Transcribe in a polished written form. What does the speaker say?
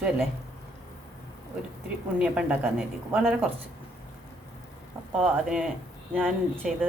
അല്ലേ, ഒരിത്തിരി ഉണ്ണിയപ്പം ഉണ്ടാക്കാമെന്ന് കരുതി, വളരെ കുറച്ച്. അപ്പോൾ അതിന് ഞാൻ ചെയ്തത്.